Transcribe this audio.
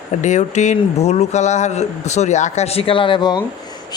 ঢেউটিন blue colour, sorry আকাশি colour এবং।